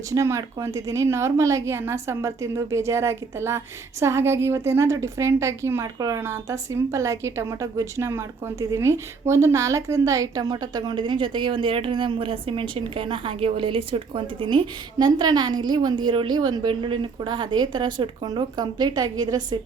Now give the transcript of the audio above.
ಗೊಜ್ಜನ್ನ ಮಾಡ್ಕೊತಿದ್ದೀನಿ. ನಾರ್ಮಲಾಗಿ ಅನ್ನ ಸಾಂಬಾರು ತಿಂದು ಬೇಜಾರಾಗಿತ್ತಲ್ಲ, ಸೊ ಹಾಗಾಗಿ ಇವತ್ತೇನಾದರೂ ಡಿಫ್ರೆಂಟಾಗಿ ಮಾಡ್ಕೊಳ್ಳೋಣ ಅಂತ ಸಿಂಪಲ್ಲಾಗಿ ಟೊಮೊಟೊ ಗೊಜ್ಜನ್ನ ಮಾಡ್ಕೊತಿದ್ದೀನಿ. ಒಂದು 4ರಿಂದ 5 ಟೊಮೊಟೊ ತೊಗೊಂಡಿದ್ದೀನಿ. ಜೊತೆಗೆ ಒಂದು 2ರಿಂದ 3 ಹಸಿಮೆಣ್ಸಿನ್ಕಾಯಿನ ಹಾಗೆ ಒಲೆಯಲ್ಲಿ ಸುಟ್ಕೊತಿದ್ದೀನಿ. ನಂತರ ನಾನಿಲ್ಲಿ ಒಂದು ಈರುಳ್ಳಿ, ಒಂದು ಬೆಳ್ಳುಳ್ಳಿನೂ ಕೂಡ ಅದೇ ಥರ ಸುಟ್ಕೊಂಡು ಕಂಪ್ಲೀಟಾಗಿ ಇದರ ಸಿಪ್ಪೆ.